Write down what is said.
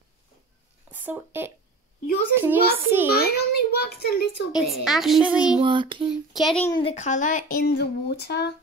So it Yours is Can you working. see? Mine only works a little bit. It's actually working. Getting the color in the water.